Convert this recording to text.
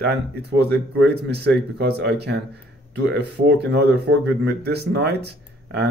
Then it was a great mistake because I can do a fork, another fork with this knight, and